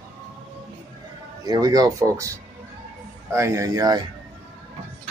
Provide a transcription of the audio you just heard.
Here we go, folks. Ay, ay, ay.